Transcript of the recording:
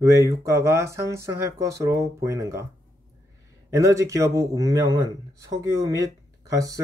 왜 유가가 상승할 것으로 보이는가? 에너지 기업의 운명은 석유 및 가스.